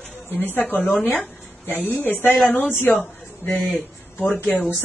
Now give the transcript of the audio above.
En esta colonia, y ahí está el anuncio de porque